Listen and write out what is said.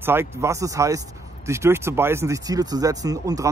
Zeigt, was es heißt, sich durchzubeißen, sich Ziele zu setzen und dran.